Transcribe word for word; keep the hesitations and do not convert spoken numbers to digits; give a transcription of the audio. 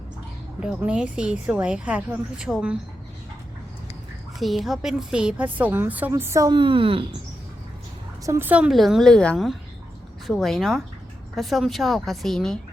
ดอกนี้สีสวยค่ะท่านผู้ชม สีเขาเป็นสีผสมส้มส้มส้มส้มเหลืองเหลืองๆ สวยเนาะพระส้มชอบค่ะสีนี้